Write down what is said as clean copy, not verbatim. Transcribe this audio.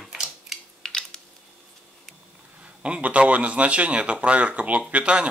Ну, бытовое назначение — это проверка блока питания.